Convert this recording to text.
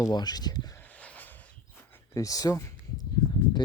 Важить. Та й все.